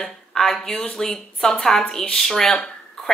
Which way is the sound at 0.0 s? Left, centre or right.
Centre.